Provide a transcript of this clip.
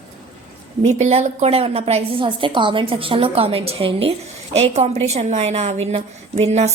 మీ పిల్లలకు కూడా ఏమన్నా ప్రైజెస్ వస్తే కామెంట్ సెక్షన్లో కామెంట్ చేయండి. ఏ కాంపిటీషన్లో అయినా విన్నర్స్.